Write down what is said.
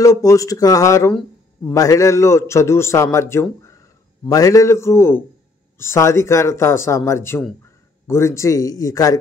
పౌష్టికాహారం, మహిళల్లో చదువు సామర్థ్యం, మహిళలకు సాధికారత సామర్థ్యం గురించి ఈ కార్యక్రమం.